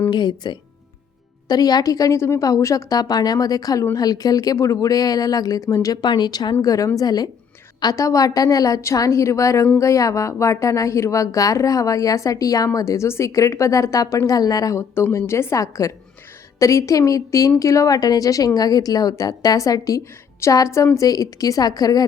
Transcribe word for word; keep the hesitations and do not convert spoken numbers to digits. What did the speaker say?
घ्यायचं आहे. तर या ठिकाणी तुम्ही पाहू शकता पाण्यामध्ये खालून हलके हलके बुडबुडे यायला लागलेत, म्हणजे पाणी छान गरम झाले. आता वाटाण्याला छान हिरवा रंग यावा, वाटाणा हिरवा गार राहावा यासाठी यामध्ये जो सिक्रेट पदार्थ आपण घालणार आहोत तो म्हणजे साखर. तर इथे मी तीन किलो वाटाण्याच्या शेंगा घेतल्या होत्या, त्यासाठी चार चमचे इतकी साखर घातली.